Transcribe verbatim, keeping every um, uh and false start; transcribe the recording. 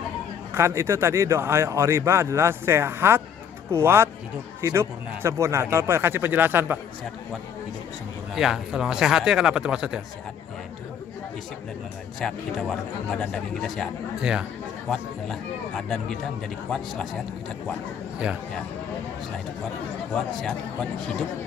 Kan itu tadi doa Oriba adalah sehat, kuat, hidup, hidup sempurna. Sempurna. Tolong kasih penjelasan, Pak. Sehat, kuat, hidup sempurna. Ya, tolong. Sehatnya kenapa itu maksudnya? Sehat yaitu fisik dan sehat kita warga, badan daging kita sehat. Ya. Kuat adalah badan kita menjadi kuat, setelah sehat kita kuat. Ya. Ya. Setelah itu kuat, kuat, sehat, kuat, hidup.